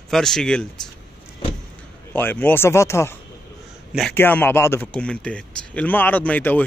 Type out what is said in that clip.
فرش جلد. طيب مواصفاتها نحكيها مع بعض في الكومنتات. المعرض ما يتوهش.